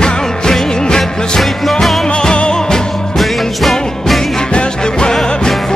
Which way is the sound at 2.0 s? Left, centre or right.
Left.